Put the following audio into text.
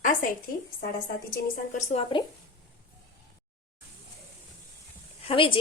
આ સાઈડથી 7.5 ઇંચે નિશાન કરશું આપણે. હવે જે